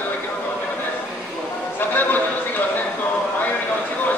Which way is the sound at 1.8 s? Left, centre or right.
Left.